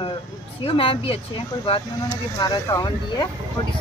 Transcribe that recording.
CO ma'am भी अच्छे हैं, कोई बात नहीं, उन्होंने भी हमारा तआवुन दिया है और।